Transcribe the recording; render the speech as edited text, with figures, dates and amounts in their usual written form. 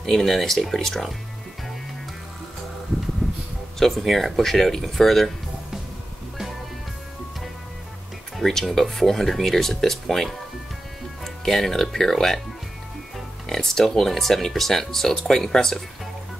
And even then they stay pretty strong. So from here I push it out even further, reaching about 400 meters at this point. Again, another pirouette, and still holding at 70%, so it's quite impressive.